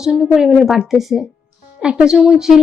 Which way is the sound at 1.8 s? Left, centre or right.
Centre.